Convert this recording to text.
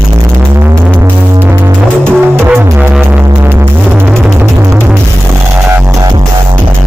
(no speech)